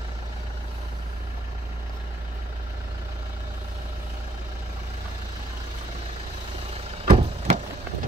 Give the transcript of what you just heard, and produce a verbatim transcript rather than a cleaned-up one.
(no speech)